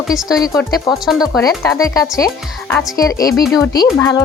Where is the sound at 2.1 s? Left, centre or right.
Centre.